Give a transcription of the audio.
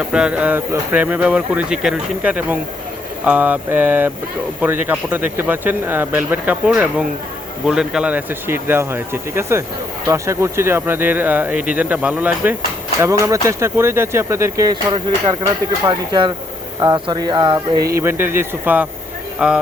আপনার ফ্রেমে ব্যবহার করেছি কেরোসিন কাঠ এবং উপরে যে কাপড়টা দেখতে পাচ্ছেন ভেলভেট কাপড় এবং golden colour SS sheet দেওয়া হয়েছে, ঠিক আছে। তো আশা করছি যে আপনাদের এই ডিজাইনটা ভালো লাগবে এবং আমরা চেষ্টা করে যাচ্ছি আপনাদেরকে সরাসরি কারখানা থেকে ফার্নিচার সরি এই ইভেন্টের যে সোফা।